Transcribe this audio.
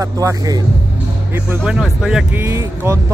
Tatuaje. Y pues bueno, estoy aquí con